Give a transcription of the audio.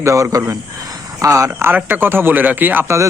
ব্যবহার করবেন। আর আরেকটা কথা বলে রাখি, আপনাদের।